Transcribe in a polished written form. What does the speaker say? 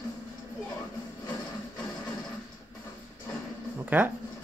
Okay.